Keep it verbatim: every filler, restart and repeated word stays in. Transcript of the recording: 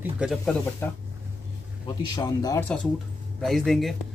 गजब का दुपट्टा, बहुत ही शानदार सा सूट, प्राइस देंगे।